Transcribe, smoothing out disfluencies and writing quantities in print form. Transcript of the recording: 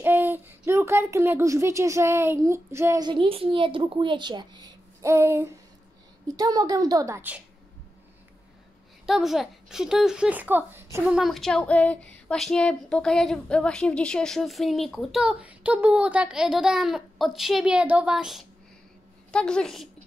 Drukarkę, jak już wiecie, że nic nie drukujecie. I to mogę dodać. Dobrze, czy to już wszystko, co bym wam chciał właśnie pokazać właśnie w dzisiejszym filmiku. To było tak, dodałem od siebie do was. Także.